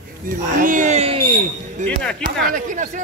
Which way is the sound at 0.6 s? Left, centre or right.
Right.